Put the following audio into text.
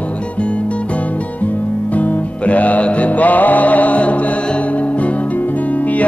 Prea departe.